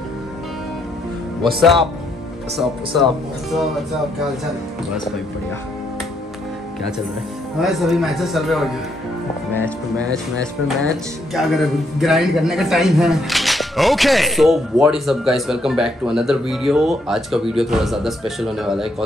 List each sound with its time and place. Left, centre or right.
1.4 s speech: centre
7.6 s speech: centre